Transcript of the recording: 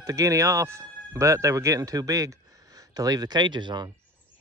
The guinea off, but they were getting too big to leave the cages on.